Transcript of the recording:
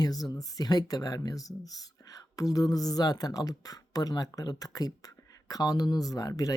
Vermiyorsunuz, yemek de vermiyorsunuz. Bulduğunuzu zaten alıp barınaklara tıkayıp kanununuz var. Bir ay.